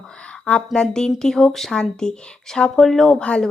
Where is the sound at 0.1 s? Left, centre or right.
Left.